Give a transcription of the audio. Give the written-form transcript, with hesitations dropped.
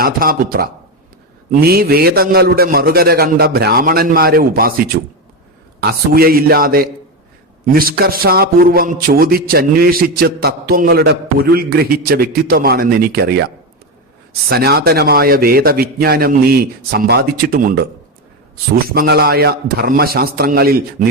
രാധാപുത്ര, നീ വേദങ്ങളുടെ മറുകര കണ്ട ബ്രാഹ്മണന്മാരെ ഉപാസിച്ചു. അസൂയയില്ലാതെ നിഷ്കർഷാപൂർവം ചോദിച്ചന്വേഷിച്ച് തത്വങ്ങളുടെ പൊരുൾ ഗ്രഹിച്ച വ്യക്തിത്വമാണെന്ന് എനിക്കറിയാം. സനാതനമായ വേദവിജ്ഞാനം നീ സമ്പാദിച്ചിട്ടുമുണ്ട്. സൂക്ഷ്മങ്ങളായ ധർമ്മശാസ്ത്രങ്ങളിൽ.